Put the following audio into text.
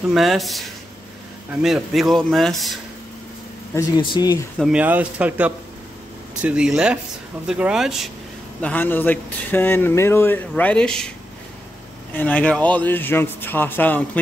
The mess. I made a big old mess. As you can see, the Miata's tucked up to the left of the garage. The Honda's like in the middle, rightish. And I got all this junk to toss out and clean.